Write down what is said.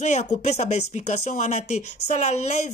Ya kopesa baexplication wana te, sala live.